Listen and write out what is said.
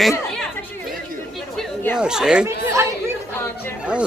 Thank you. Gosh, eh? That was